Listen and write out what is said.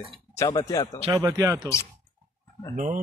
Ciao Battiato. Ciao Battiato. No.